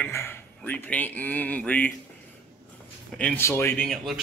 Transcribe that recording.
Repainting, re-insulating it looks.